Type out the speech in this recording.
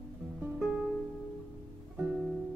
(no speech)